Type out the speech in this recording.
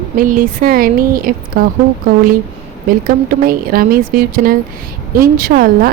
மின் லிசானி யஃப்கஹு கௌலி. Welcome to my Ramesh view channel. இன்ஷா அல்லாஹ்.